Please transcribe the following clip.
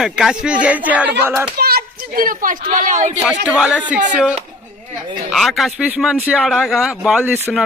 కస్పీ చేసాడు bowler. First ball 6. ఆ కస్పీస్ మనిషి ఆడాగా బాల్ తీస్తున్నాడు.